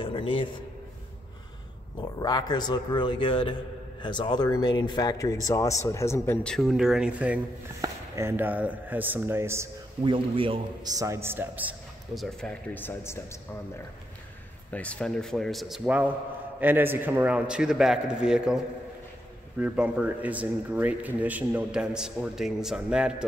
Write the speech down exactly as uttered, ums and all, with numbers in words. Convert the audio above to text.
Underneath, lower rockers look really good. Has all the remaining factory exhaust, so it hasn't been tuned or anything, and uh, has some nice wheel-to-wheel side steps. Those are factory side steps on there. Nice fender flares as well. And as you come around to the back of the vehicle, rear bumper is in great condition, no dents or dings on that.